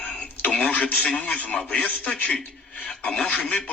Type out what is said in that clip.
То може цинізма вистачить? А може ми